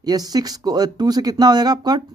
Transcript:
ये 6 को 2 से कितना हो जाएगा आपका?